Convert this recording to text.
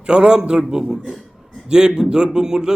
চরম দ্রব্যমূল্য, যে দ্রব্যমূল্য।